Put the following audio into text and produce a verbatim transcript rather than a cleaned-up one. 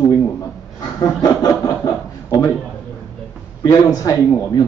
英文吗？我们不要用蔡英文，我们用。